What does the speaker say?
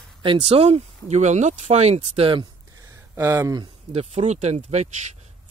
And so you will not find the fruit and veg.